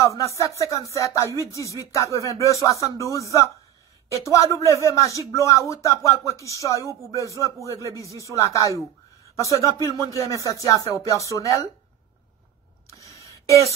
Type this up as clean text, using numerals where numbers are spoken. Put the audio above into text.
Nan 757 818 82 72 e 3W Magic Blowout pou al pran kichòy ou pou bezwen pou regle biznis ou lakay ou. Paske gen anpil moun ki renmen fè ti afè ou pèsonèl. E.